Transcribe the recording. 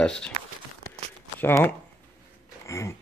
So.